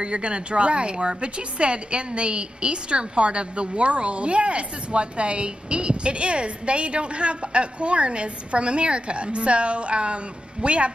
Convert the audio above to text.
You're going to drop more. But you said in the eastern part of the world, yes, this is what they eat. It is. They don't have, corn is from America. So we have